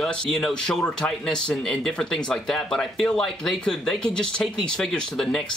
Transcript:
you know, shoulder tightness and different things like that, but I feel like they could just take these figures to the next